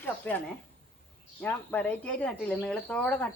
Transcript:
കപ്പയാണേ. ഞാൻ വെറൈറ്റി ആയിട്ട് നട്ടില്ല, നീളത്തോടെ.